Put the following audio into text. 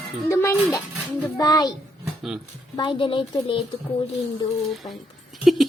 ಒಂದು ಮಂಡೆ, ಒಂದು ಬಾಯಿ. ಬಾಯ್ದಲ್ಲ ಏತು ಲೇತು ಕೂಲಿಂಡು ಪಂತ.